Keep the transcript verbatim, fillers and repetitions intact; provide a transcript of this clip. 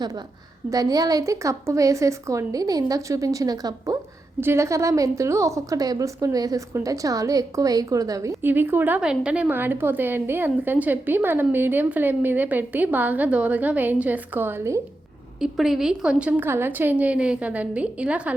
ధనియాలు అయితే కప్పు వేసేసుకోండి, నేను ఇందాక చూపించిన కప్పు. జీలకర్ర మెంతులు ఒక్కొక్క టేబుల్ స్పూన్ వేసేసుకుంటే చాలు, ఎక్కువ వేయకూడదు అవి. ఇవి కూడా వెంటనే మాడిపోతాయండి, అందుకని చెప్పి మనం మీడియం ఫ్లేమ్ మీదే పెట్టి బాగా దోరగా వేయించేసుకోవాలి. ఇప్పుడు ఇవి కొంచెం కలర్ చేంజ్ అయినాయి కదండి, ఇలా.